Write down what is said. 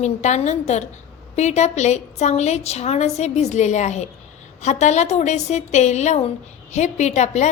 मिनिटांनंतर पीठ आपले चांगले छान असे भिजलेले आहे. हाताला थोडेसे तेल लावून हे पीठ आपल्याला.